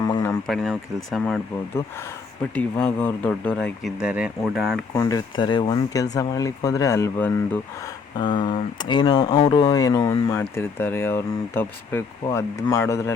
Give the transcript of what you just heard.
ನಮ್ಮ ಪಾಡಿಗೆ ನಾವು ಕೆಲಸ ಮಾಡ್ಬೋದು. ಬಟ್ ಇವಾಗ ಅವ್ರು ದೊಡ್ಡವರಾಗಿದ್ದಾರೆ, ಓಡಾಡ್ಕೊಂಡಿರ್ತಾರೆ. ಒಂದು ಕೆಲಸ ಮಾಡ್ಲಿಕ್ಕೆ ಹೋದರೆ ಅಲ್ಲಿ ಬಂದು ಏನೋ ಅವರು ಏನೋ ಒಂದು ಮಾಡ್ತಿರ್ತಾರೆ, ಅವ್ರನ್ನ ತಪ್ಪಿಸ್ಬೇಕು. ಅದು ಮಾಡೋದ್ರಲ್ಲಿ.